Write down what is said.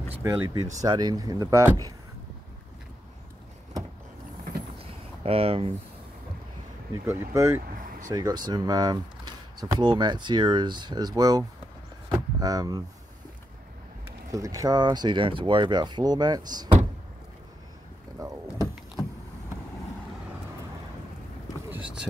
It's barely been sat in the back. You've got your boot, so you've got some floor mats here as well for the car, so you don't have to worry about floor mats. And I'll just